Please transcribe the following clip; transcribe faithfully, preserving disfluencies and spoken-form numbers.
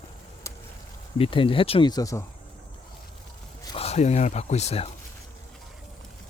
밑에 이제 해충이 있어서 영향을 받고 있어요.